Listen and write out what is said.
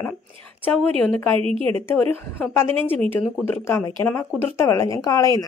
ചവ്വരി ഒന്ന് കഴുകിയെടുത്ത് ഒരു 15 മിനിറ്റ് ഒന്ന് കുതിർക്കാൻ വയ്ക്കണം. ആ കുതിർത്ത വെള്ളം ഞാൻ കളയുന്നുണ്ട്.